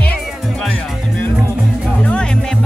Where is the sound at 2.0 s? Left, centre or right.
Centre.